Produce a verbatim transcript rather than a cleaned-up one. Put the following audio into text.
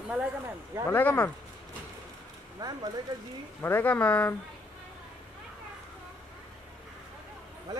Malaika ma'am. Malaika ma'am. Ma'am Malaika ji. Malaika ma'am.